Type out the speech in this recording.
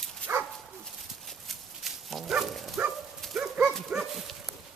Oh dear.